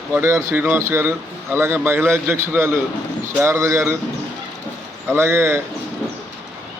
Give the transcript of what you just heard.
వడియార్ శ్రీనివాస్ గారు, అలాగే మహిళా అధ్యక్షురాలు శారద గారు, అలాగే.